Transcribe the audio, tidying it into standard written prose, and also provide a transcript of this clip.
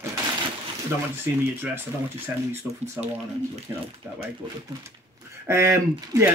I don't want you seeing the address, I don't want you sending me stuff and so on, and like, you know, that way. But yeah,